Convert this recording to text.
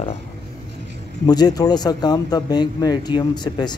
मुझे थोड़ा सा काम था बैंक में, ATM से पैसे।